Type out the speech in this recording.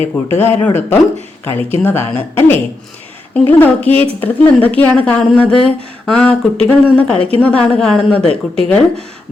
കൂട്ടുകാരോടൊപ്പം കളിക്കുന്നതാണ് അല്ലേ? എങ്കിൽ നോക്കിയേ, ചിത്രത്തിൽ എന്തൊക്കെയാണ് കാണുന്നത്? കുട്ടികൾ നിന്ന് കളിക്കുന്നതാണ് കാണുന്നത്. കുട്ടികൾ